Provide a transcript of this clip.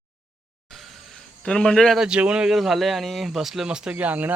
तर मंडळी, आता जेवण वगैरे झालं आहे आणि बसले मस्त की अंगणात.